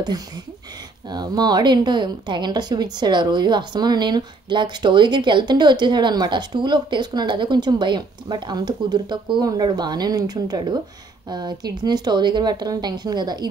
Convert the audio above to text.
మా వాడు ఏంటో తెగ ఇంట్రెస్ట్ చూపించాడు ఆ రోజు. అస్తమానం నేను ఇలా స్టవ్ దగ్గరికి వెళ్తుంటే వచ్చేసాడు అనమాట. ఆ స్టూల్ ఒకటి వేసుకున్నాడు, అదే కొంచెం భయం. బట్ అంత కుదురు తక్కువగా ఉన్నాడు, బాగానే నుంచుంటాడు. కిడ్స్ని స్టవ్ దగ్గర పెట్టాలని టెన్షన్ కదా.